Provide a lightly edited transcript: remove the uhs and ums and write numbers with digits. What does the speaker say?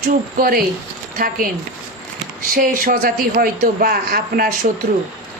চুপ করে থাকেন, সেই স্বজাতি হয়তো বা আপনার শত্রু।